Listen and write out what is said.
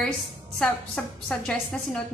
Sa dress na sinuot.